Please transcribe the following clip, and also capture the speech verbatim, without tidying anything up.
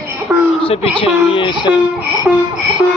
सबसे पीछे हम ही हैं इस टाइम।